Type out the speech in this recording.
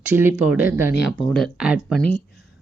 Chilli powder, தனியா powder add பண்ணி.